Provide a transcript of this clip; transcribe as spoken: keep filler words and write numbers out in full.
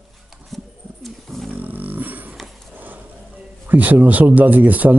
Qui sono soldati che stanno.